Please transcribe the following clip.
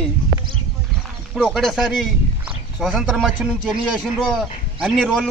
ఇప్పుడు ఒకటేసారి స్వతంత్రం వచ్చి నుంచి ఎన్ని చేసిండ్రో అన్ని రోడ్లు.